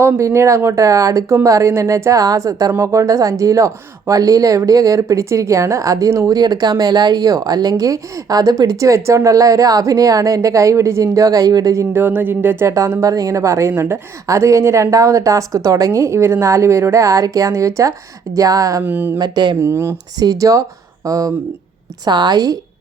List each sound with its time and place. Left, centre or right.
0.0 s a woman's voice: right
6.3 s a woman's voice: right
11.9 s speech: right
12.6 s a woman's voice: right
18.8 s speech: right
19.2 s speech: right
19.6 s speech: right
20.1 s speech: right
22.0 s a woman's voice: right